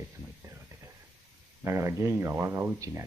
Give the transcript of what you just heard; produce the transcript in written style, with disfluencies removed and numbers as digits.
いつも言ってるわけです。だから原因は我がうちにあ。